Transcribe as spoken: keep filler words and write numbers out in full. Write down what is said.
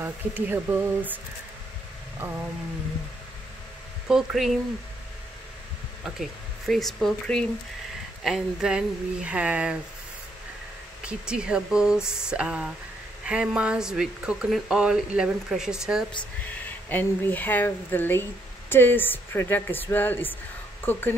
Kitty Herbals um, pearl cream. Okay, face pearl cream. And then we have Kitty Herbals uh, hair mask with coconut oil, eleven precious herbs. And we have the latest product as well, is coconut.